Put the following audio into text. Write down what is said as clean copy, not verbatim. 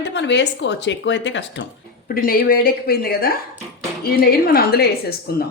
అంటే మనం వేసుకోవచ్చు, ఎక్కువైతే కష్టం. ఇప్పుడు నెయ్యి వేడెక్కిపోయింది కదా, ఈ నెయ్యిని మనం అందులో వేసేసుకుందాం.